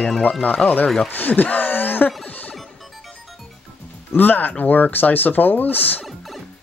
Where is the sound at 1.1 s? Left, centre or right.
Left.